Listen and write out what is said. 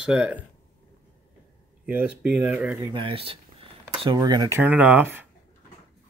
Set. USB not recognized. So we're going to turn it off.